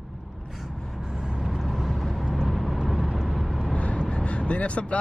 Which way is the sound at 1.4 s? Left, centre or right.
Centre.